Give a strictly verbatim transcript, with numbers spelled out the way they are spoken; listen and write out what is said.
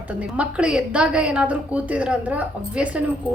ಮಕ್ಕಳು ಎದ್ದಾಗ ಏನಾದರೂ ಕೂತಿದ್ರ ಅಂದ್ರೆ ಅಬ್ವಿಯಸ್ಲಿ ನಿಮ್ಗೆ.